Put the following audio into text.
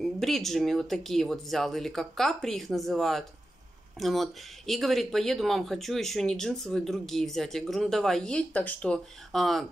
Бриджами вот такие вот взял, или как капри их называют. Вот. И говорит, поеду, мам, хочу еще не джинсовые, другие взять. Я говорю, ну давай едь, так что.